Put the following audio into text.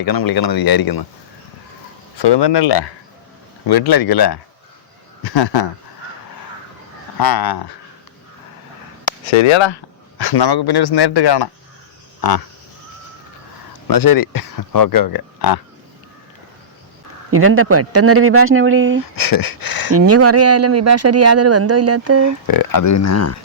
വിളിക്കണം വിളിക്കണം എന്ന് വിചാരിക്കുന്നു. സുഖം തന്നെയല്ലേ? വീട്ടിലായിരിക്കും അല്ലേ? ആ ആ. ശരിയാടാ, നമുക്ക് പിന്നെ ഒരു ദിവസം നേരിട്ട് കാണാം. ആ, എന്നാ ശരി, ഓക്കെ ഓക്കെ. ആ. ഇതെന്താ പെട്ടെന്നൊരു വിഭാഷണ വിളി? ഇനി കുറേ ആയാലും വിഭാഷ യാതൊരു ബന്ധമില്ലാത്ത. അത് പിന്നെ.